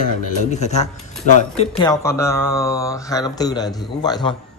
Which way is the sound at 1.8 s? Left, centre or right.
Centre.